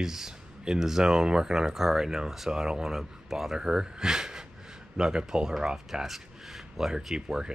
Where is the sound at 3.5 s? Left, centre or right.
Centre.